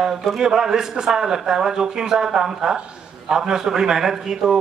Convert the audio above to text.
क्योंकि ये बड़ा रिस्क सा लगता है, बड़ा जोखिम सा काम था, आपने उस पर बड़ी मेहनत की, तो।